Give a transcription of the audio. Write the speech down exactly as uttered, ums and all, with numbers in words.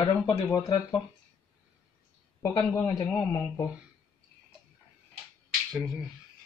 Dong, Po, di potret, Po. Po kan gua ngajak ngomong, Po. Sini sini.